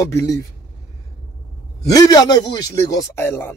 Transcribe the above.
Believe. Libya not even reach Lagos Island.